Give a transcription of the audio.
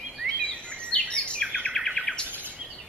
(no speech)